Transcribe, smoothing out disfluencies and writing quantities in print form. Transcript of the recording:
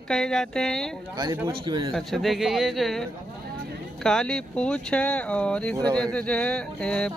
कहे जाते हैं? काली पूंछ की वजह से। अच्छा देखिए ये जो है काली पूंछ है और इस वजह से जो है।